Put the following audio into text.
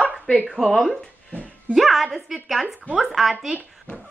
Bekommt. Ja, das wird ganz großartig.